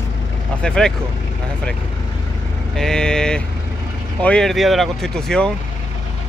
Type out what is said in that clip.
Hace fresco, hace fresco. Hoy es el día de la Constitución.